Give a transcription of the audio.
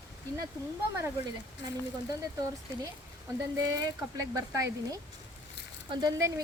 ಇನ್ನು ತುಂಬ ಮರಗಳಿದೆ. ನಾನು ನಿಮಗೆ ಒಂದೊಂದೇ ತೋರಿಸ್ತೀನಿ. ಒಂದೊಂದೇ ಕಪ್ಲೆಗೆ ಬರ್ತಾ ಇದ್ದೀನಿ, ಒಂದೊಂದೇ ನಿಮಗೆ.